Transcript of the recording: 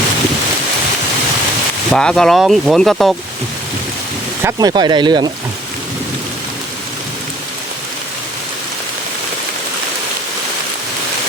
ฟ้าก็ร้องฝนก็ตก ชักไม่ค่อยได้เรื่อง